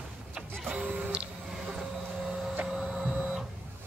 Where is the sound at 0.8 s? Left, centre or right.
Right.